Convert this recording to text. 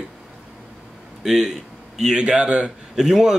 You gotta, if you want.